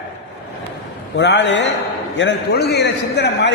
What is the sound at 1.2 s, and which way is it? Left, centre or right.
A man's voice, left.